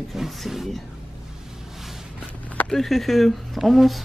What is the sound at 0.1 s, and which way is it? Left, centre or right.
Speech, centre.